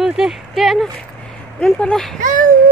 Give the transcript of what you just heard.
Di, anak. Doon pala.